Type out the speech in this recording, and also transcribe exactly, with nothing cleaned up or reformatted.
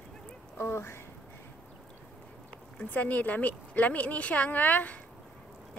Oh. Unsa ni lami lami ni siya nga.